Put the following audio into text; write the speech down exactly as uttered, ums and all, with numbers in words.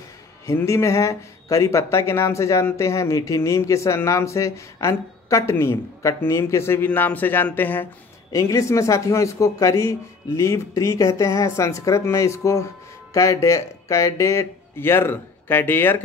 हिंदी में है करी पत्ता के नाम से जानते हैं, मीठी नीम के नाम से, and cut Neem, cut नीम के से भी नाम से जानते हैं। इंग्लिश में साथियों इसको करी लीव ट्री कहते हैं। संस्कृत में इसको कैडे कैडेयर कैडेयर।